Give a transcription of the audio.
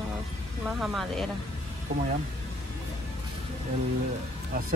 Más a madera. ¿Cómo se llama? El